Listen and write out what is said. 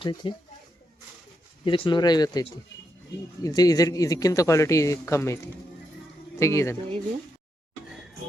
ಐತಿ. ಇದಕ್ಕೆ 150 ಐತಿ. ಇದಕ್ಕಿಂತ ಕ್ವಾಲಿಟಿ ಕಮ್ಮಿ ಐತಿ. ತೆಗಿ ಇದನ್ನು. ಇದು.